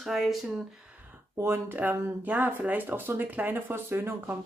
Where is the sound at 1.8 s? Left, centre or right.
Right.